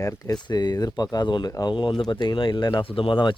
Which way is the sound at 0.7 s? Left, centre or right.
Left.